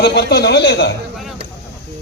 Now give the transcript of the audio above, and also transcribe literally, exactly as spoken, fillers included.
పడుతున్నావా లేదా?